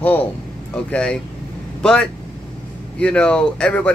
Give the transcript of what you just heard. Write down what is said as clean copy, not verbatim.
Home, okay? But, you know, everybody